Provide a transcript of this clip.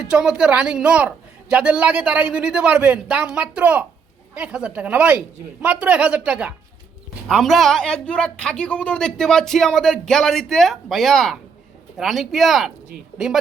চমৎকার রানিং নর, যাদের লাগে তারা কিন্তু নিতে পারবেন। দাম মাত্র 1000 টাকা না ভাই? মাত্র 1000 টাকা। আমরা এক জোড়া খাকি কবুতর দেখতে পাচ্ছি আমাদের গ্যালারিতে। ভাইয়া, রানিং পিয়ার? জি। ডিম।